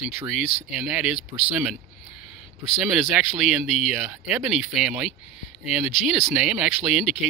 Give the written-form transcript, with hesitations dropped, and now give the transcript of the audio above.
Trees, and that is persimmon. Persimmon is actually in the ebony family, and the genus name actually indicates